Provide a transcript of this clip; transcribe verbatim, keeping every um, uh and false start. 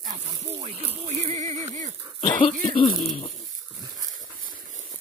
That's a boy. Good boy. Here, here, here, here, here. Here.